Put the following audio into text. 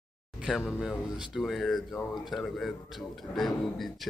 Cameron Mills, a student here at Jones Technical Institute. Today we'll be